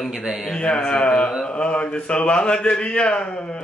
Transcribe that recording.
Kita ya. Iya, oh, nyesel banget jadinya.